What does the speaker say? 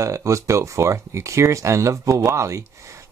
was built for. The curious and lovable WALL-E.